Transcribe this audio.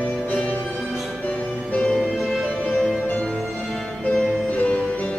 (no speech)